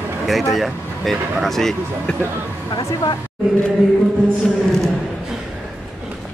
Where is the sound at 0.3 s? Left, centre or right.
Centre.